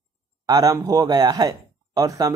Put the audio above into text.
आरंभ हो गया है और।